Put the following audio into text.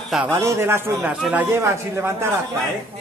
¿Vale? De las urnas, se la llevan sin levantar acta, ¿eh?